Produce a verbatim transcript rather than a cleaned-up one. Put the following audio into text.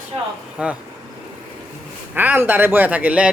হ্যাঁ, আন্দারে বয়ে থাকে।